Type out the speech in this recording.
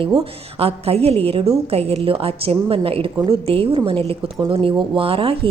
ನೀವು ಆ ಕೈಯಲ್ಲಿ, ಎರಡೂ ಕೈಯಲ್ಲೂ ಆ ಚೆಂಬನ್ನು ಹಿಡ್ಕೊಂಡು ದೇವ್ರ ಮನೆಯಲ್ಲಿ ಕೂತ್ಕೊಂಡು ನೀವು ವಾರಾಹಿ.